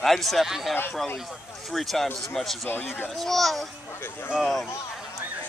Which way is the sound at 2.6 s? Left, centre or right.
Left.